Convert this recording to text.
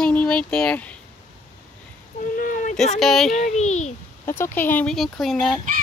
Tiny right there. Oh no, I got This guy. Dirty. That's okay, honey. We can clean that.